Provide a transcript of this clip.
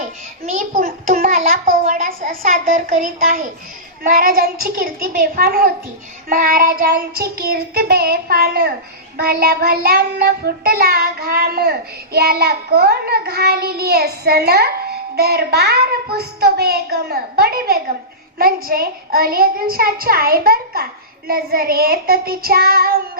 मी तुम्हाला पोवाडा सादर करीत आहे. महाराजांची कीर्ती बेफाम होती. महाराजांची कीर्ती बेफान, भल्या भल्यांना फुटला घाम, याला कोण घालिली असन, दरबार पुसतो बेगम. बडी बेगम म्हणजे अली आदिलशाहची आई बर का. नजरेत तिच्या.